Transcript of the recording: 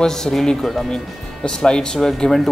Was really good. I mean, the slides were given to